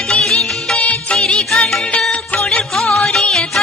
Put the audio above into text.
ചിരി കണ്ടു കുളിർ കോരിയ.